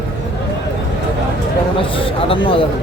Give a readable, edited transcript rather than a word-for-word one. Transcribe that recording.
এটা মনে হয় 58,000।